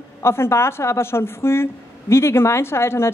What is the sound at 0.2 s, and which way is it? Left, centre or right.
A woman's voice, left.